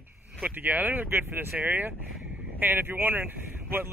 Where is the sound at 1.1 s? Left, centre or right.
Right.